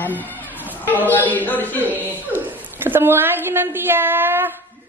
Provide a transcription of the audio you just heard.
Kalau nggak di Indo di sini. Ketemu lagi nanti ya.